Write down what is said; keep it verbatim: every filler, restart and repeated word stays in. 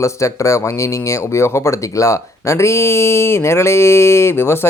Plus டிராக்டரை வாங்கி நீங்கள் உபயோகப்படுத்திக்கலாம். நன்றி நேர்களே. விவசாய.